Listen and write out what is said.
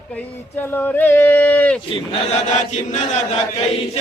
कही चलो रे. चिमणा दादा, चिमणा दादा, काही.